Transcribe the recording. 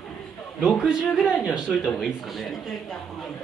60ぐらいにはしといた方がいいですかね。しといた方がいい。